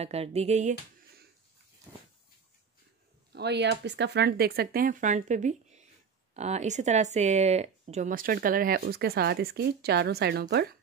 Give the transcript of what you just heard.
कर दी गई है। और ये आप इसका फ्रंट देख सकते हैं, फ्रंट पे भी इसी तरह से जो मस्टर्ड कलर है उसके साथ इसकी चारों साइडों पर।